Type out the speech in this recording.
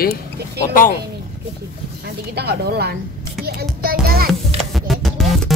Potong. Nanti kita nggak dolan. Iya, jalan-jalan.